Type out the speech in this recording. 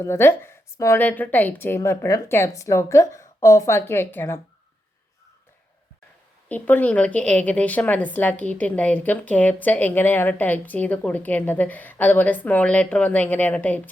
Small letter type ചെയ്യുമ്പോൾ എപ്പോഴും caps lock ഓഫാക്കി വെക്കണം. ഇപ്പോൾ നിങ്ങൾക്ക് ഏകദേശം മനസ്സിലാക്കിയിട്ടുണ്ടായിരിക്കും ക്യാപ്ച എങ്ങനെയാണ് ടൈപ്പ് ചെയ്ത് കൊടുക്കേണ്ടത്, അതുപോലെ സ്മോൾ ലെറ്റർ വന്ന് എങ്ങനെയാണ് ടൈപ്പ്.